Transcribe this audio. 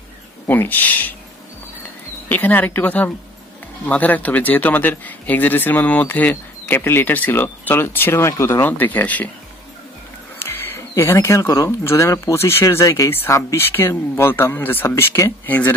19। এখানে আরেকটি কথা মাথায় রাখতে হবে, যেহেতু আমাদের হেক্সাডেসিমালের মধ্যে ক্যাপিটাল লেটার ছিল, চলো সেরকম একটা উদাহরণ দেখে আসি। এখানে খেয়াল করো, যদি আমরা 25-এর জায়গায় 26কে বলতাম যে 26কে।